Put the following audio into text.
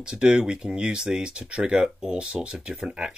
To do, we can use these to trigger all sorts of different actions.